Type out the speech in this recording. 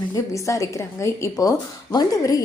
விசாரிக்கிறாங்க. இப்போ வந்தவர்.